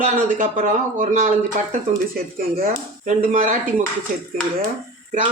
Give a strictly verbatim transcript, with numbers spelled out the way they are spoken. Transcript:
ஆனதுக்கப்புறம் ஒரு நாலஞ்சு பட்டை துண்டு சேர்த்துக்கோங்க. ரெண்டு மராட்டி மொக்கு சேர்த்துக்கோங்க.